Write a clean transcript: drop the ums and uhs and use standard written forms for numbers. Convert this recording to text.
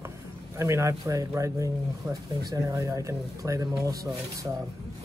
I mean, I played right wing, left wing, center. I can play them all, so it's.